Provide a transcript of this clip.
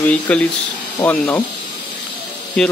Vehicle is on now. Here.